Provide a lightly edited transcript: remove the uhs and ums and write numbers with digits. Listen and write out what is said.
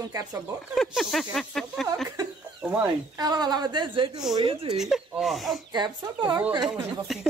Não quebra sua boca? Eu quebro sua boca. Ô mãe. Ela falava desse jeito, morria de rir. Ó. Eu quebro sua boca. Eu vou dar um jeito pra.